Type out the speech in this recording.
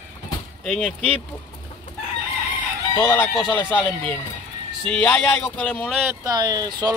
En equipo, todas las cosas le salen bien. Si hay algo que le molesta, solo.